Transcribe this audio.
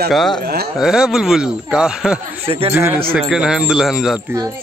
का है बुलबुल का सेकंड हैंड दुल्हन जाती है।